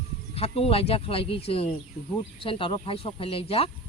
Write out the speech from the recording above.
Khatung laijak khlaigwi chwng vote center o phai sok phailaijak.